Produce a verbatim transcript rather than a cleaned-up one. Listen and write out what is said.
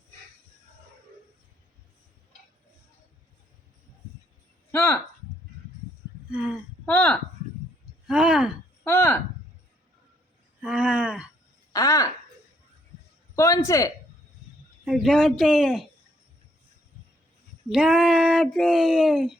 હા. હા. હા. હા. હા. હા. કોણ છે? જ્યોતિ, જ્યોતિ.